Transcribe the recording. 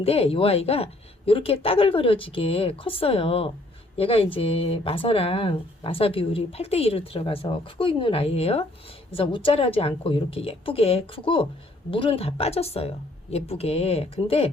근데 이 아이가 이렇게 따글거려지게 컸어요. 얘가 이제 마사랑 마사 비율이 8대2로 들어가서 크고 있는 아이예요. 그래서 웃자라지 않고 이렇게 예쁘게 크고 물은 다 빠졌어요. 예쁘게. 근데